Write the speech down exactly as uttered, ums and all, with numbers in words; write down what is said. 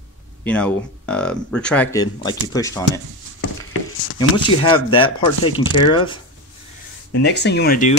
you know, uh, retracted like you pushed on it. And once you have that part taken care of, the next thing you want to do